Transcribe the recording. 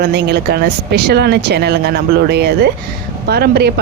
குழந்தைங்களுக்கான ஸ்பெஷலான சேனலுங்க நம்மளுடையது. பாரம்பரிய.